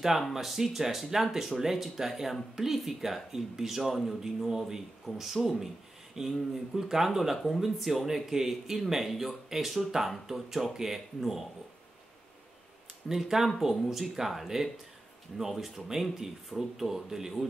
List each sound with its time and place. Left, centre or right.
0.3 s speech: centre
13.1 s speech: centre